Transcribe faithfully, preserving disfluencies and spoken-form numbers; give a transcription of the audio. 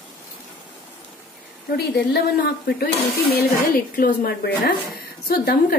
ನೋಡಿ, ಇದೆಲ್ಲವನ್ನು ಹಾಕ್ಬಿಟ್ಟು ಈ ರೀತಿ ಮೇಲ್ಗಡೆ ಲಿಡ್ ಕ್ಲೋಸ್ ಮಾಡ್ಬಿಡೋಣ. ಸೊ ದಮ್.